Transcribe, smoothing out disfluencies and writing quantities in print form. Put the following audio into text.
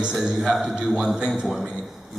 He says, you have to do one thing for me. You